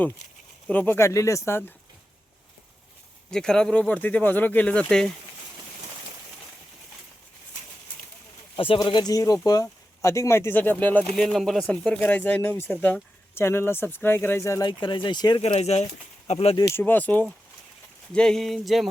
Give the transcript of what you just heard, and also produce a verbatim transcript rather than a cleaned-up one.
रोपं काढलेली असतात. जे खराब रोप वाटते ते बाजूला केले जाते. अशा प्रकारची ही रोपं. अधिक माहितीसाठी आपल्याला दिलेल्या नंबरला संपर्क करायचा आहे. न विसरता चॅनलला सबस्क्राईब करायचा आहे, लाईक करायचा आहे, शेअर करायचा आहे. आपला दिवस शुभ असो. जय हिंद, जय.